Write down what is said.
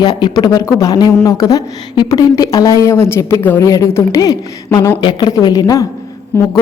ఇప్పటి వరకు బాగానే ఉన్నావు కదా, ఇప్పుడేంటి అలా అయ్యావని చెప్పి గౌరీ అడుగుతుంటే, మనం ఎక్కడికి వెళ్ళినా ముగ్గురు.